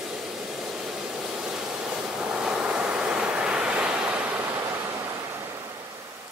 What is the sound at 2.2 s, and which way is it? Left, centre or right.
Waves, centre.